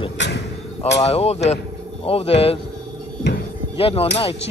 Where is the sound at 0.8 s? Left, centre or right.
Left.